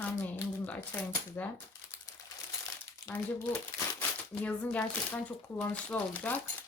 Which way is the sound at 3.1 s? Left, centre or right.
Left.